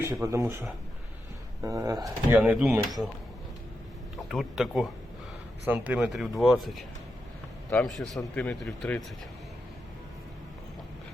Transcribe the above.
Тому що я не думаю, що тут тако сантиметрів 20, там ще сантиметрів 30.